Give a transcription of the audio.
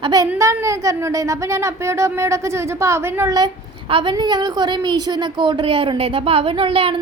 അപ്പോൾ എന്താണെന്ന് എനിക്ക് അറിഞ്ഞുകൂടായിരുന്നു. അപ്പോൾ ഞാൻ അപ്പയോടും അമ്മയോടൊക്കെ ചോദിച്ചപ്പോൾ അവന് ഞങ്ങൾ കുറേ മീഷോയിൽ നിന്നൊക്കെ ഓർഡർ ചെയ്യാറുണ്ടായിരുന്നു. അപ്പോൾ അവനുള്ളതാണെന്ന്.